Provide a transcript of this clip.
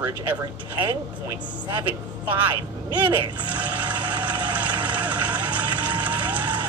Every 10.75 minutes.